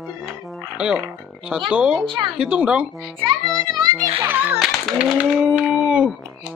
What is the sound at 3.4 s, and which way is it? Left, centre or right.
Music, right.